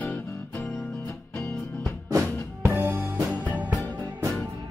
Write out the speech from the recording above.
(no speech)